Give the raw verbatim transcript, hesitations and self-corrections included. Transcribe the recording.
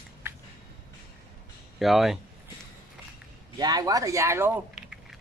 Rồi. Dài quá thì dài luôn.